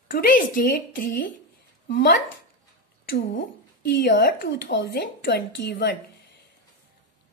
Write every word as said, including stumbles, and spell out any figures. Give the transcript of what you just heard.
Today is date three, month two, year two thousand twenty-one.